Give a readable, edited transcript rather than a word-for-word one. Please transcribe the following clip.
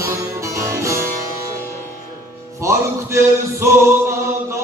Faruk der sola.